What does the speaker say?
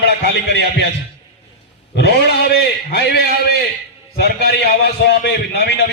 ખાલી કરી આપ્યા છે. રોડ આવે, હાઈવે આવે, સરકારી આવાસો આવે, નવી નવી.